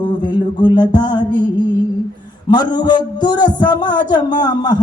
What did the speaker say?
వెలుగుల దారి, మరువొద్దుర సమాజమా.